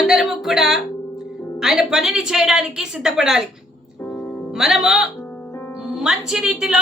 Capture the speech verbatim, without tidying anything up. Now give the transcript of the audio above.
అందరము కూడా ఆయన పనిని చేయడానికి సిద్ధపడాలి. మనము మంచి రీతిలో.